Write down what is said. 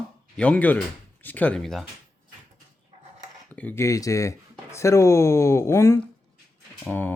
연결을 시켜야 됩니다. 이게 이제 새로운